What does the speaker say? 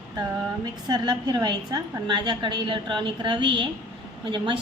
तर मिक्सरला फिरवायचा, पण माझ्याकडे इलेक्ट्रॉनिक रवी आहे, म्हणजे.